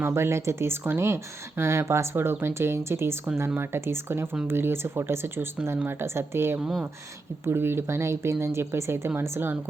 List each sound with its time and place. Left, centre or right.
0.0 s speech: right